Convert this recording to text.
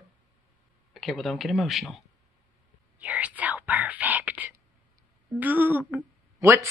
Okay, well, don't get emotional. You're so perfect. What